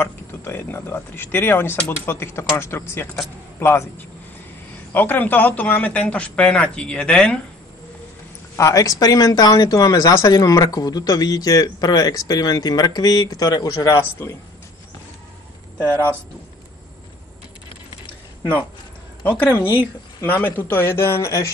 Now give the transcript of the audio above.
Tuto 1, 2, 3, 4 a oni sa budú po týchto konštrukciách tak pláziť. Okrem toho tu máme tento špenátik jeden a experimentálne tu máme zasadenú mrkvu. Tuto vidíte prvé experimenty mrkvy, ktoré už rastli. Té rastú. No, okrem nich máme tuto jeden ešte.